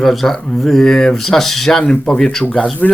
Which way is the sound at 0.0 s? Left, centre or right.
Centre.